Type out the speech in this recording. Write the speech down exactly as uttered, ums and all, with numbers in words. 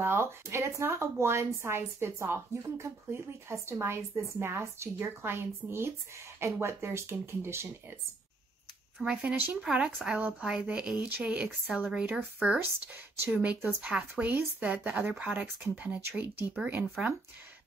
Well. And it's not a one size fits all. You can completely customize this mask to your client's needs and what their skin condition is. For my finishing products, I will apply the A H A Accelerator first to make those pathways that the other products can penetrate deeper in from.